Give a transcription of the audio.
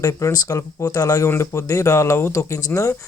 Friends, కలపపోతే అలాగే ఉండిపోద్ది. రాలవు తొక్కించిన.